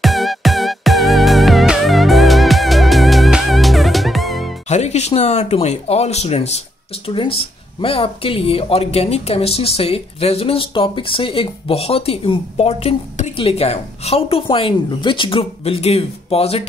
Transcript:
Hare Krishna to my all students. Students, मैं आपके लिए ऑर्गेनिक केमिस्ट्री से रेजोनेंस टॉपिक से एक बहुत ही इंपॉर्टेंट ट्रिक लेके आया हूँ। How to find which group will give positive.